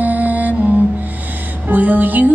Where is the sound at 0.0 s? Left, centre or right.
Right.